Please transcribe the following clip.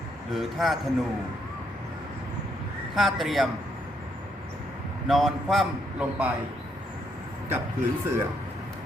หรือท่าธนู ท่าเตรียม นอนคว่ำลงไปกับผืนเสื่อ